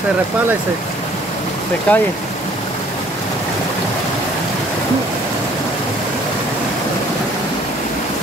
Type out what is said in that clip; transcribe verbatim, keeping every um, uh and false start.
Se resbala y se, se cae.